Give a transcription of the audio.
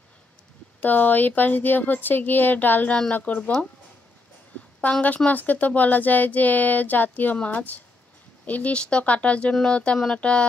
তো এই পাশ দিয়ে হচ্ছে গিয়ে ডাল রান্না করব। পাঙ্গাস মাছকে তো বলা যায় যে জাতীয় মাছ। ইলিশ তো কাটার জন্য তেমন একটা।